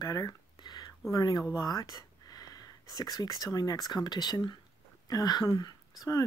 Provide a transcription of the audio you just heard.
Better. Learning a lot. 6 weeks till my next competition. Just want to